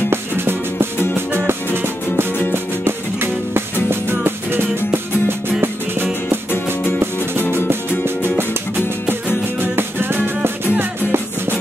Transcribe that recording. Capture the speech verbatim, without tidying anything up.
To the thing if you something in me. Killing me with that I can't see.